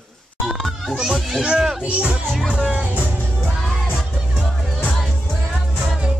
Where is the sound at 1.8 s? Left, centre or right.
Right.